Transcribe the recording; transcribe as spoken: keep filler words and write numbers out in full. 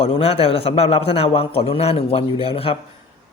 ก่อนล่วงหน้าแต่สำหรับลาวพัฒนาวางก่อนล่วงหน้า หนึ่ง วันอยู่แล้วนะครับ